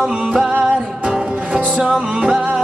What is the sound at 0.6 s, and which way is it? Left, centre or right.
Music, right.